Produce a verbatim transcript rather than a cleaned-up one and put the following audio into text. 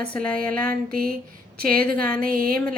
అసలు ఎలాంటి చేదు కానీ ఏమి.